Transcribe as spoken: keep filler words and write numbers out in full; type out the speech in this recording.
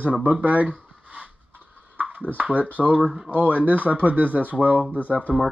In a book bag. This flips over. Oh, and this, I put this as well, this aftermarket.